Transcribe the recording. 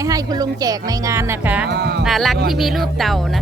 ให้คุณลุงแจกในงานนะคะลังที่มีรูปเต่านะ